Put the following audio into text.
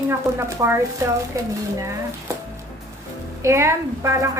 Ako na parcel kanina. And parang